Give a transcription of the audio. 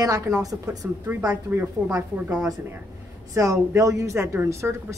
And I can also put some 3x3 or 4x4 gauze in there. So they'll use that during the surgical